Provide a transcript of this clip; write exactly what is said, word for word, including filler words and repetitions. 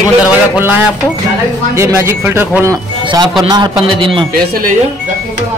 दरवाज़ा खोलना है आपको, ये मैजिक फिल्टर खोलना, साफ करना हर पंद्रह दिन में। पैसे ले जाओ।